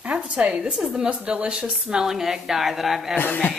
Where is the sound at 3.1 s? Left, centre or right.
Left.